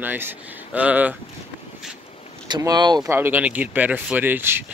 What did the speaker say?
Nice. Tomorrow we're probably gonna get better footage.